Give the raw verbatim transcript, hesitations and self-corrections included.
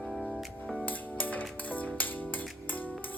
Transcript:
(no speech)